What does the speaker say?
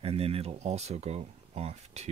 And then it'll also go off to